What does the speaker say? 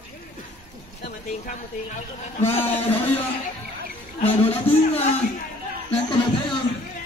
Và đội Lão Tiến đang có lợi thế hơn.